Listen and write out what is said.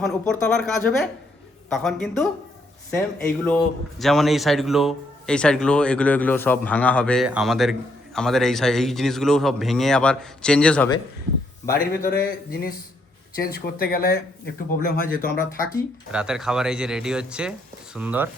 যখন উপরতলার কাজ হবে তখন কিন্তু সেম এইগুলো, যেমন এই সাইডগুলো, এগুলো এগুলো সব ভাঙা হবে। আমাদের এই সাইড এই জিনিসগুলো সব ভেঙে আবার চেঞ্জেস হবে। বাড়ির ভিতরে জিনিস চেঞ্জ করতে গেলে একটু প্রবলেম হয়, যেহেতু আমরা থাকি। রাতের খাবার এই যে রেডি হচ্ছে, সুন্দর।